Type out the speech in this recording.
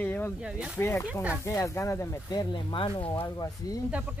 Yo fui con aquellas ganas de meterle mano o algo así. Entonces, ¿por qué?